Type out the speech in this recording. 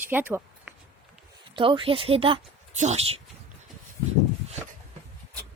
Światło. To już jest chyba coś.